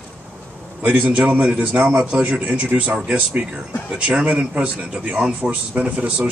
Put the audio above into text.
Ladies and gentlemen, it is now my pleasure to introduce our guest speaker, the Chairman and President of the Armed Forces Benefit Association.